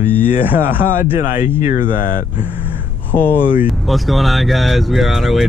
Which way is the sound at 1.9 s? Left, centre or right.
Left.